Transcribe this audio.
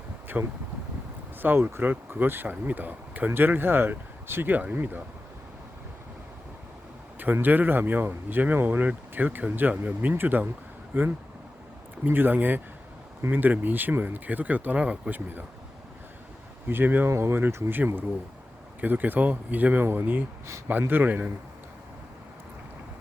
싸울 그것이 아닙니다. 견제를 해야 할 시기 아닙니다. 견제를 하면, 이재명 의원을 계속 견제하면 민주당의 국민들의 민심은 계속해서 떠나갈 것입니다. 이재명 의원을 중심으로 계속해서 이재명 의원이 만들어내는